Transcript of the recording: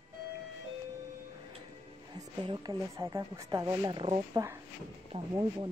Espero que les haya gustado la ropa. Está muy bonita.